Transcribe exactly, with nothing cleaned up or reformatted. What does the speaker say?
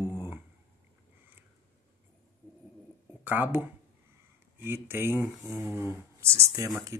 O cabo e tem um sistema aqui.